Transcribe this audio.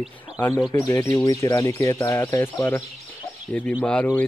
अंडों पे बैठी हुई थी, रानीखेत आया था इस पर, ये बीमार हुई।